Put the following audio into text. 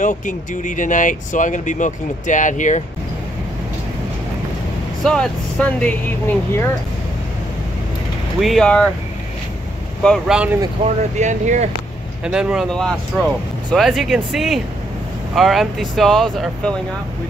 Milking duty tonight, so I'm gonna be milking with Dad here. So it's Sunday evening here. We are about rounding the corner at the end here, and then we're on the last row. So as you can see, our empty stalls are filling up.